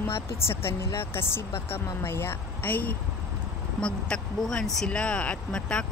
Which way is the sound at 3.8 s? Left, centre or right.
Centre.